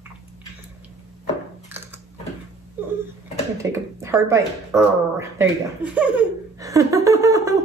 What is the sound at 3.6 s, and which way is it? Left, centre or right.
Speech, centre.